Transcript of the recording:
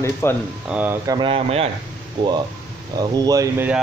Đến phần camera máy ảnh của Huawei.